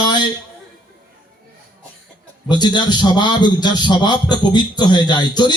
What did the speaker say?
বলছে যার স্বভাবটা পবিত্র হয়ে যায়, চরিত্র।